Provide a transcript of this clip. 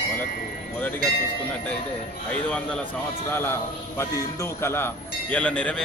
మనకు మొదటిగా చూసుకున్నట్టయితే 500 సంవత్సరాల ప్రతి హిందూ కళ ఇలా.